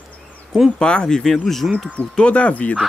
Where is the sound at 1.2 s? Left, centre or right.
Centre.